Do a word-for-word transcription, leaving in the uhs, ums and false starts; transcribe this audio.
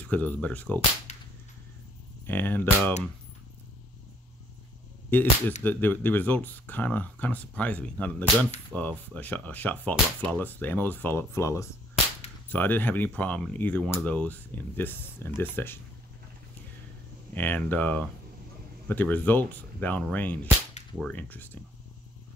Because it was a better scope. And um, it, it's, it's the, the, the results kinda kinda surprised me. Now the gun uh, shot, uh, shot flawless, the ammo was flawless, so I didn't have any problem in either one of those in this in this session. And uh, but the results downrange were interesting.